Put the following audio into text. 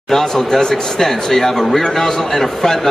Nozzle does extend, so you have a rear nozzle and a front nozzle.